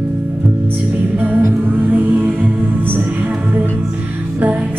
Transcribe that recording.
To be lonely is a habit, like.